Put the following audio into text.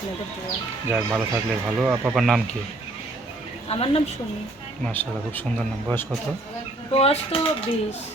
আপনাদের দোয়া। যাক, ভালো থাকলে ভালো। আপু, আপনার নাম কি? আমার নাম সুমি। মাশাআল্লাহ, খুব সুন্দর নাম। বয়স কত? বয়স তো 20।